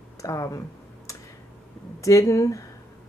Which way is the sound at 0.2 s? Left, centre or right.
Left.